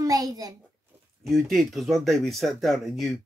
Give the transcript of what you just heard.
Amazing. You did, because one day we sat down and you